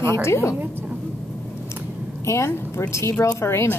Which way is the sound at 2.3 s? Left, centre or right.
Left.